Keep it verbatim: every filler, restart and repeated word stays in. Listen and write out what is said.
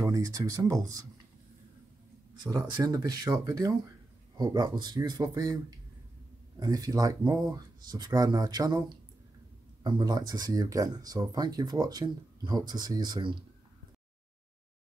On these two symbols. So that's the end of this short video. Hope that was useful for you. And if you like more, subscribe to our channel, and we'd like to see you again. So thank you for watching and hope to see you soon.